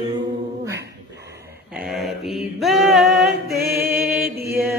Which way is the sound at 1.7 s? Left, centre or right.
Centre.